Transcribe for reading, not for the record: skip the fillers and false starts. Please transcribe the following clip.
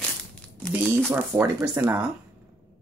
These were 40% off.